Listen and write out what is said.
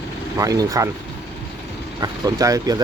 มาอีกหนึ่งคัน อ่ะสนใจเปลี่ยน